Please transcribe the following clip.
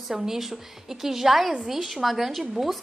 Seu nicho e que já existe uma grande busca.